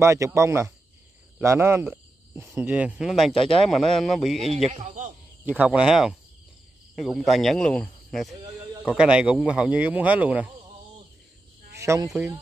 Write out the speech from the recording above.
30 bông nè, là nó đang chạy trái mà nó bị giật giật học này thấy không, nó cũng tàn nhẫn luôn nè. Còn cái này cũng hầu như muốn hết luôn nè. Xong phim.